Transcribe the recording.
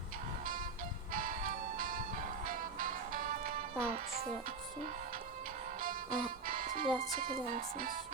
Ben şuraya atayım. Biraz çekilir misiniz?